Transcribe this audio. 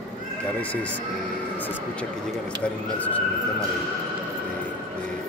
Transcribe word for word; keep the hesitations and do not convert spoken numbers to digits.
Que a veces eh, se escucha que llegan a estar inmersos en el tema de, de, de,